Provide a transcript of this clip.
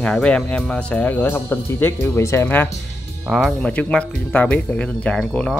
Hệ với em sẽ gửi thông tin chi tiết cho quý vị xem ha. Đó, nhưng mà trước mắt chúng ta biết là cái tình trạng của nó.